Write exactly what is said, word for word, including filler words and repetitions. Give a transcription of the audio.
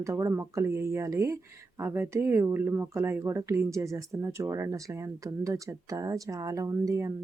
కూడా మొక్కలు వేయాలి. అవైతే ఉల్లి మొక్కలు అవి కూడా క్లీన్ చేసేస్తున్నా. చూడండి అసలు ఎంత ఉందో చెత్త, చాలా ఉంది.